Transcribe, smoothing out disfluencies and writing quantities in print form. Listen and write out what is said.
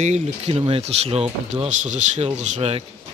Hele kilometers lopen dwars door de Schilderswijk.